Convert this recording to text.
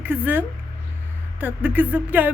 Kızım. Tatlı kızım gel.